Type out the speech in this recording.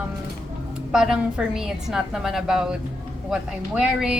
Parang for me, it's not naman about what I'm wearing.